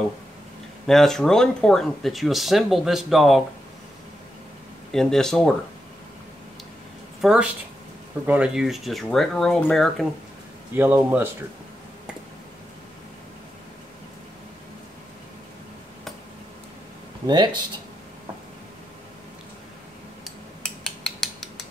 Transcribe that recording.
Now it's real important that you assemble this dog in this order. First, we're going to use just regular old American yellow mustard. Next,